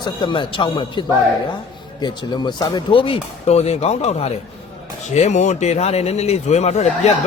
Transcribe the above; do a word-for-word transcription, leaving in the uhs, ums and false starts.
ဆယ့်တစ်မှတ်ခြောက်မှတ်ဖြစ်သွားပြီဗျာ။ကဲချစ်လုံးမစာပဲထိုးပြီးတော်စင်ခေါင်းထောက်ထားတယ်ရဲမွန်တေထားတယ်နည်းနည်းလေးဇွဲမှာထွက်တယ်ပြတ်။